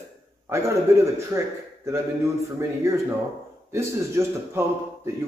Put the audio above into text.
I got a bit of a trick that I've been doing for many years now. This is just a pump that you